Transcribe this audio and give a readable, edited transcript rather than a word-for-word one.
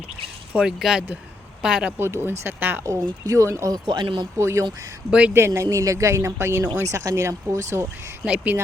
For God para po doon sa taong yun o kung ano man po yung burden na nilagay ng Panginoon sa kanilang puso na.